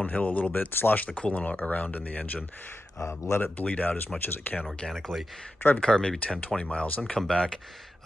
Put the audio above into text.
A little bit, slosh the coolant around in the engine, let it bleed out as much as it can organically. Drive the car maybe 10, 20 miles, then come back.